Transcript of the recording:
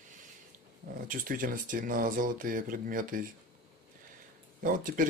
чувствительности на золотые предметы. А вот теперь.